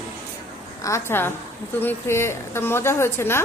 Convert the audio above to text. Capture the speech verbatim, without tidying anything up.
আচ্ছা, তুমি খেয়ে তা মজা হয়েছে না?